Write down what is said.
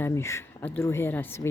Заміж, а другий раз.